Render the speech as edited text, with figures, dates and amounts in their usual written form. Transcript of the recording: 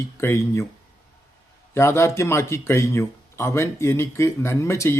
കഴിഞ്ഞു. അവൻ എനിക്ക് നന്മ.